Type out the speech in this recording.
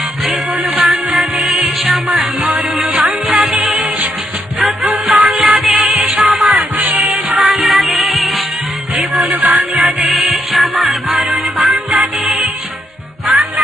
জীবন বাংলাদেশ আমার মরণ বাংলাদেশ, প্রথম বাংলাদেশ আমার শেষ বাংলাদেশ, জীবন বাংলাদেশ আমার মরণ বাংলাদেশ।